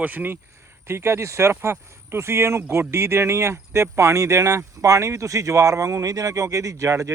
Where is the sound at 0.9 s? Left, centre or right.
Right.